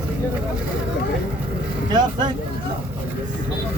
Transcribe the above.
Sing.